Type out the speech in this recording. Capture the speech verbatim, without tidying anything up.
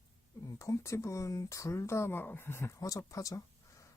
음, 폼팁은 둘 다 막 허접하죠.